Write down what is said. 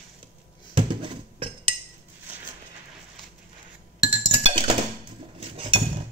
(no speech)